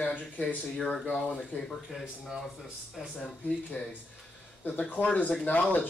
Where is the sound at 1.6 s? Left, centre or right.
Centre.